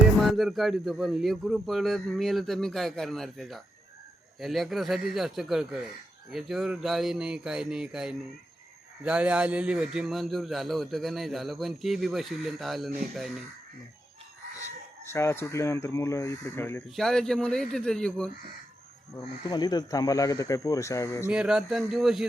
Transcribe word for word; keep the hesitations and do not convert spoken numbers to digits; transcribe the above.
ते मांजर काढितो, पण लेकरू पडत मेलं तर मी काय करणार त्याचा? या लेकरासाठी जास्त कळकळ आहे. याच्यावर जाळी नाही, काय नाही, काय नाही. जाळी आलेली होती, मंजूर झालं होतं का नाही झालं, पण ती बी बसवली तर आलं नाही, काय नाही. शाळा सुटल्यानंतर मुलं इकडे खेळायला येतात. शाळेचे मुलं येते जिकून. बरं, मग तुम्हाला इथंच थांबा लागत काय पोरं शाळा वेळेस? मी रात्रंदिवस.